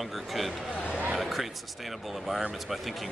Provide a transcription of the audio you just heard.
Could create sustainable environments by thinking.